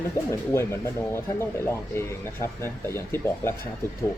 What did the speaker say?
มันก็เหมือนอวยเหมือนมโนท่านต้องไปลองเองนะครับนะแต่อย่างที่บอกราคาถูกๆ